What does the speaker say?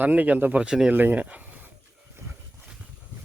தண்ணிக்கு எந்த பிரச்சனையும் இல்லைங்க.